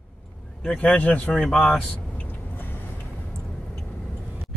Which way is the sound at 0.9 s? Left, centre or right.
Left.